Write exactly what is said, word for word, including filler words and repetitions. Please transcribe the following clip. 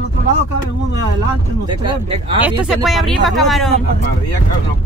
Al otro lado cabe uno de adelante, unos tres. De, de, ah, esto se puede abrir para camarón. La parrilla cabe unos.